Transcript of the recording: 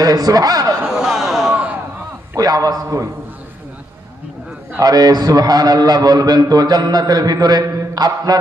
সুবহানাল্লাহ। কই আওয়াজ কই? আরে সুবহানাল্লাহ বলবেন তো, জান্নাতের ভিতরে আপনার।